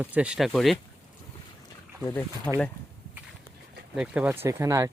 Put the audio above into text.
চেষ্টা করি যদি, তাহলে দেখতে পাচ্ছি এখানে।